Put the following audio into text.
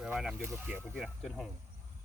แปลว่าน้ำหยดบ่เปียกพุ่นที่ล่ะจนหง